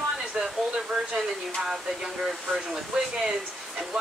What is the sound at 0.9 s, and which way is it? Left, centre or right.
Speech, right.